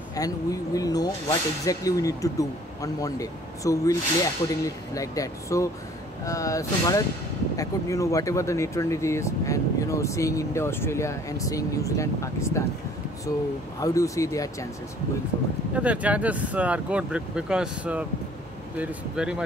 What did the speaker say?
And we will know what exactly we need to do on Monday. So we will play accordingly like that. So Bharat, I could, whatever the net run it is, and seeing India, Australia, and seeing New Zealand, Pakistan. So how do you see their chances going forward? Yeah, their chances are good because there is very much.